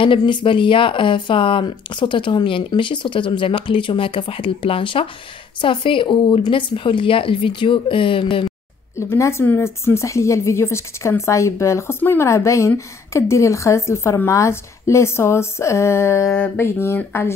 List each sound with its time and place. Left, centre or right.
0.0 s speech: left
9.1 s a woman's voice: left